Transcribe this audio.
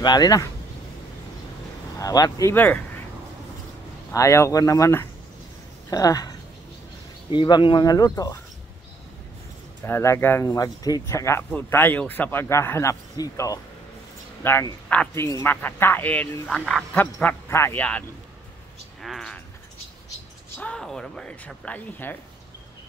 Bali na. Whatever. Ayaw ko naman ibang mga luto. Talagang magtitiyaga po tayo sa paghahanap dito ng ating makakain, mga kababayan. Yan. Wow, the birds are flying here.